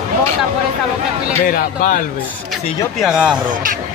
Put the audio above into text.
Bota por esa boca. Mira, Barbie, si yo te agarro.